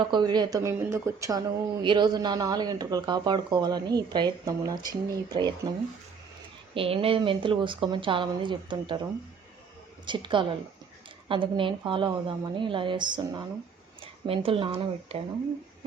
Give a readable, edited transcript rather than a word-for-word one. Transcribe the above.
ఒక వీడియోతో మీ ముందుకు వచ్చాను. ఈరోజు నా నాలుగు ఎంట్రుకలు కాపాడుకోవాలని ఈ ప్రయత్నము, నా చిన్ని ప్రయత్నము. ఏం లేదు, మెంతులు పోసుకోమని చాలామంది చెప్తుంటారు చిట్కాలలో, అందుకు నేను ఫాలో అవుదామని ఇలా చేస్తున్నాను. మెంతులు నానబెట్టాను.